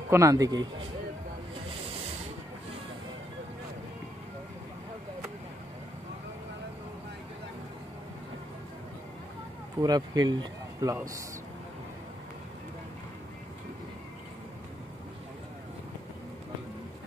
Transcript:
कोना दिके। पूरा फील्ड ब्लाउज।